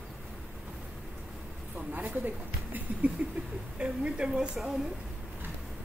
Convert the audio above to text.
Tomara que eu dê conta. É muita emoção, né?